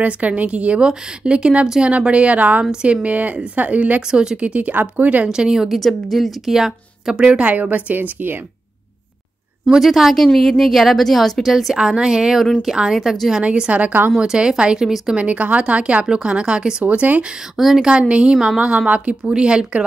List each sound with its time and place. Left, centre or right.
0.0 s a woman's voice: right
2.6 s a woman's voice: centre
4.1 s a woman's voice: centre; by 5.3 s right
5.3 s a woman's voice: centre
5.8 s a woman's voice: centre; by 8.4 s right
9.8 s a woman's voice: centre
13.4 s a woman's voice: right
14.1 s a woman's voice: centre
15.1 s a woman's voice: right
17.6 s a woman's voice: centre
17.8 s a woman's voice: right
18.3 s a woman's voice: centre
18.6 s a woman's voice: right
19.3 s a woman's voice: centre